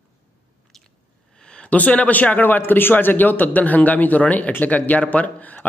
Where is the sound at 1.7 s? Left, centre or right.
Left.